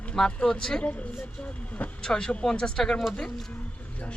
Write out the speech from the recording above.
মাত্র হচ্ছে 650 টাকার মধ্যে।